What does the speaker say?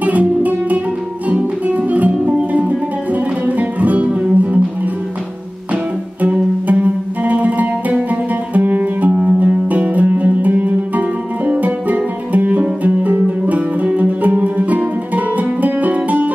(no speech)